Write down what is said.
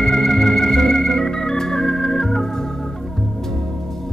(no speech)